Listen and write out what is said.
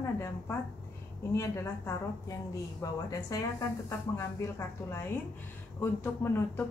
Ada 4. Ini adalah tarot yang di bawah dan saya akan tetap mengambil kartu lain untuk menutup.